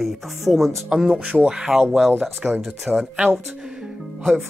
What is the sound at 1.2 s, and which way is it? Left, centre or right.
Speech, right.